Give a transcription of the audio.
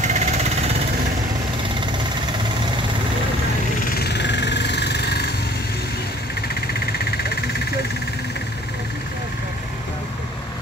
(no speech)